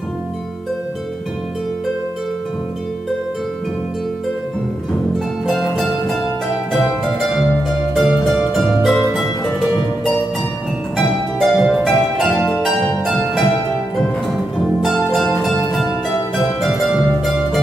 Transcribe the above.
(no speech)